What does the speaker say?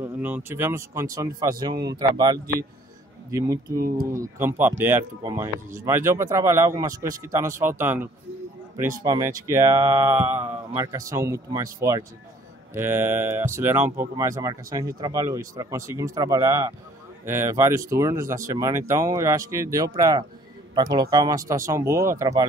Não tivemos condição de fazer um trabalho de muito campo aberto, como a gente diz, mas deu para trabalhar algumas coisas que está nos faltando, principalmente que é a marcação muito mais forte. Acelerar um pouco mais a marcação, a gente trabalhou isso, conseguimos trabalhar vários turnos na semana, então eu acho que deu para colocar uma situação boa, trabalhar.